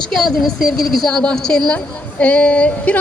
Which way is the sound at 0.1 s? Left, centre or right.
Centre.